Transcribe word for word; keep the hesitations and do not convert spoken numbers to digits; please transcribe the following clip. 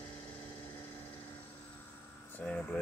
Sandblast.